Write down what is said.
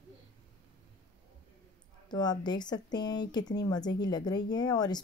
तो आप देख सकते हैं ये कितनी मज़े की लग रही है और इस।